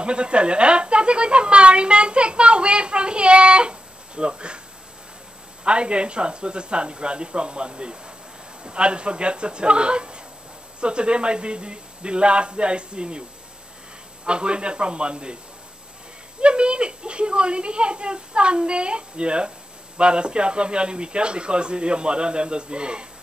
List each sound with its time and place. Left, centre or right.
0.0 s a sound: right
5.6 s speech: right
14.2 s speech: right
16.3 s speech: right